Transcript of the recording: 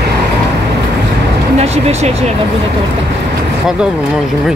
Znači bez šećera da bude torta. Pa dobro, možemo i.